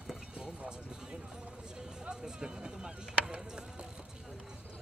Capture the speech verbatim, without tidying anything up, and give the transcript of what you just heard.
Warum war das?